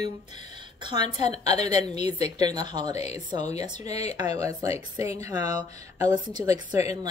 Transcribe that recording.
Content other than music during the holidays. So yesterday I was like saying how I listened to like certain